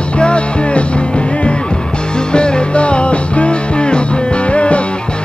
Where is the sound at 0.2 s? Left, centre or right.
Left.